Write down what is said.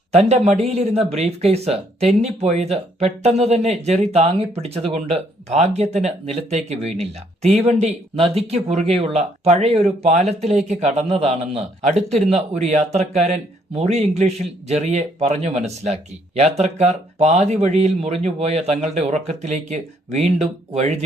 തന്റെ മടിയിലിരുന്ന brief case തെന്നിപ്പോയത് പെട്ടെന്ന് തന്നെ ജെറി താങ്ങിപ്പിടിച്ചതുകൊണ്ട് ഭാഗ്യത്തിന് നിലത്തേക്ക് വീണില്ല. തീവണ്ടി നദിക്ക് കുറുകെയുള്ള പഴയൊരു പാലത്തിലേക്ക് കടന്നതാണെന്ന് അടുത്തിരുന്ന ഒരു യാത്രക്കാരൻ മുറി ഇംഗ്ലീഷിൽ ജെറിയെ പറഞ്ഞു മനസ്സിലാക്കി. യാത്രക്കാർ പാതി വഴിയിൽ മുറിഞ്ഞുപോയ തങ്ങളുടെ ഉറക്കത്തിലേക്ക് വീണ്ടും വഴുതി.